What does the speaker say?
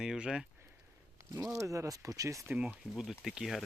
Вже. Ну, але зараз почистимо і будуть такі гарні.